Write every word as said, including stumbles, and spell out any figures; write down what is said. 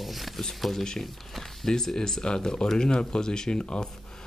Position. This is uh, the original position of.